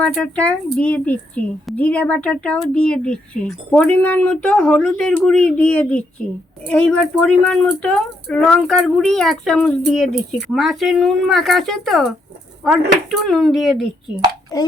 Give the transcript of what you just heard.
বাটাটা দিয়ে দিচ্ছি, জিরা বাটাটাও দিয়ে দিচ্ছি, পরিমাণ মতো হলুদের গুঁড়ি দিয়ে দিচ্ছি। এইবার পরিমাণ মতো লঙ্কার গুঁড়ি 1 চামচ দিয়ে দিচ্ছি। মাছে নুন মাখা আছে তো, অল্প একটু নুন দিয়ে দিচ্ছি। এই।